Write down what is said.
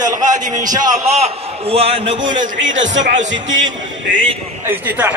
القادم إن شاء الله، ونقول عيد 67 عيد افتتاح.